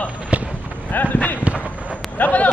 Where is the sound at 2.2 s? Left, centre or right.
Left.